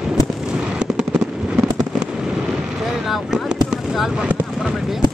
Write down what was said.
சரி, நான் பார்த்துட்டு உனக்கு கால் பண்ணுறேன் அப்புறமேட்டு.